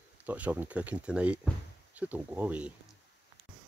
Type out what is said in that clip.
Dutch oven cooking tonight, so don't go away.